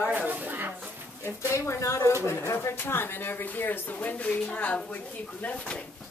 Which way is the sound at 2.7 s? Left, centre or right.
Left.